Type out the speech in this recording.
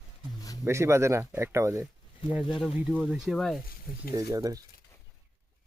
বেশি বাজে না, 1টা বাজে। পেঁয়াজেরও ভিডিও দিছে ভাই। এই যে আমাদের।